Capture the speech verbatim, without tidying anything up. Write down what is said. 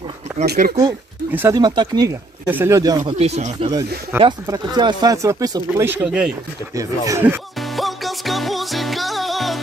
Na Krku. I sad ima ta knjiga. Gdje se ljudi ono potpisuju ono kad dođe. Ja sam preko cijele stranice napisao Pliško gej. Balkanska muzika.